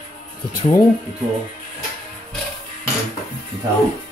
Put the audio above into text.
The tool? The tool. You can tell.